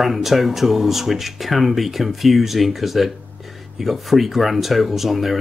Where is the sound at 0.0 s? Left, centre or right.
Centre.